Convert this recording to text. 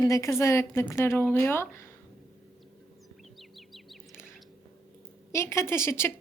Kızarıklıkları oluyor. İlk ateşi çıktı.